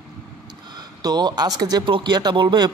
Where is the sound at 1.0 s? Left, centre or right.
Right.